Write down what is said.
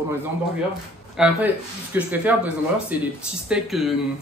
Dans les hamburgers. Après, ce que je préfère dans les hamburgers, c'est les petits steaks.